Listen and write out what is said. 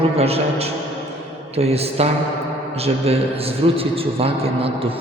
Druga rzecz to jest ta, żeby zwrócić uwagę na.